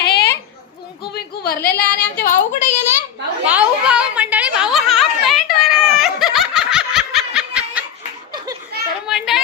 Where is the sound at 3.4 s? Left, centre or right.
Centre.